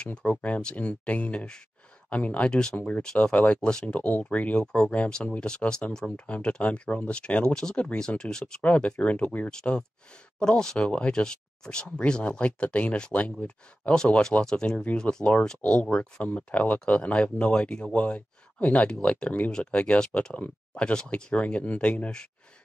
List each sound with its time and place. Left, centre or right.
0.0 s speech: left
5.9 s speech: centre
6.2 s speech: left
8.6 s speech: left
9.5 s speech: centre
13.9 s speech: centre